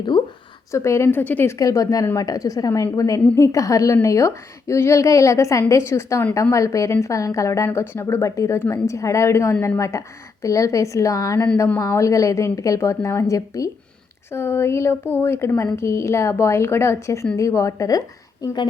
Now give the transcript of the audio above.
So parents వచ్చి తీసుకెళ్ళిపోతున్నారు అనమాట. చూసారా మా ఇంటి ముందు ఎన్ని కార్లు ఉన్నాయో. యూజువల్గా ఇలాగ సండేస్ చూస్తూ ఉంటాం వాళ్ళ పేరెంట్స్ వాళ్ళని కలవడానికి వచ్చినప్పుడు. బట్ ఈరోజు మంచి హడావిడిగా ఉందన్నమాట. పిల్లల ఫేస్లో ఆనందం మామూలుగా లేదు, ఇంటికి వెళ్ళిపోతున్నాం అని చెప్పి. సో ఈలోపు ఇక్కడ మనకి ఇలా బాయిల్ కూడా వచ్చేసింది వాటర్. ఇంకా.